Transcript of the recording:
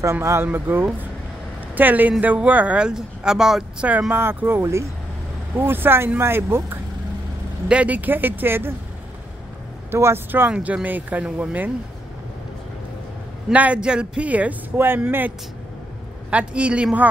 From Almagrove, telling the world about Sir Mark Rowley, who signed my book, dedicated to a strong Jamaican woman. Nigel Pierce, who I met at Elim.